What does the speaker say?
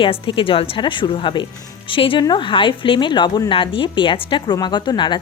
পেঁয়াজ থেকে জল ছাড়া শুরু হবে। সেই জন্য হাই ফ্লেমে লবণ না দিয়ে পেঁয়াজটা ক্রমাগত নাড়া।